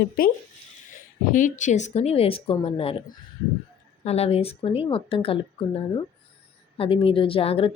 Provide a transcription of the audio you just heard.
చెప్పి హీట్ చేసుకొని వేసుకోమన్నారు. అలా వేసుకొని మొత్తం కలుపుకున్నాను. అది మీరు జాగ్రత్త.